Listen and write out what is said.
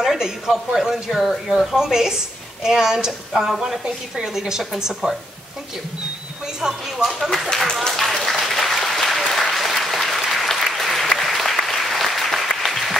Honored that you call Portland your home base, and I want to thank you for your leadership and support. Thank you. Please help me welcome Senator Ron Wyden.